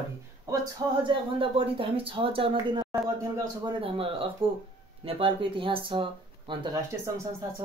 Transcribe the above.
अब 6000 भन्दा बढी त हामी 6000 नदी नालाको अध्ययन गर्छौँ भने त हाम्रो अर्को नेपालको इतिहास छ, अन्तर्राष्ट्रिय सङ्घ संस्था छ।